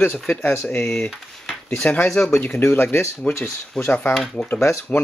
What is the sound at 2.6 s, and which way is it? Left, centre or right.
Speech, left.